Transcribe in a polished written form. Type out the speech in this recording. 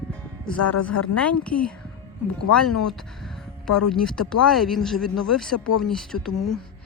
Зараз гарненький, буквально от пару днів тепла, і він вже відновився повністю, тому.